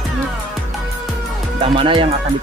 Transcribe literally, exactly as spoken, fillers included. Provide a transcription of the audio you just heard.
Entah mana yang akan.